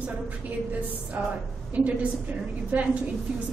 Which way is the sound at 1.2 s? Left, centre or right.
Right.